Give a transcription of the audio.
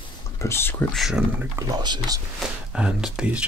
Prescription glasses, and these.